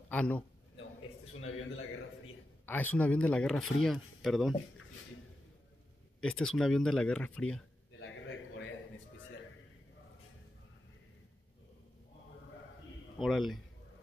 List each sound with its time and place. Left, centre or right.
0.1 s speech: centre
1.4 s a man's voice: left
2.6 s speech: centre
6.2 s speech: centre
8.0 s a sound: left
13.2 s speech: centre